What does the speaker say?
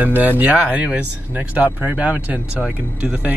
And then, yeah, anyways, next stop, Prairie Badminton, so I can do the thing.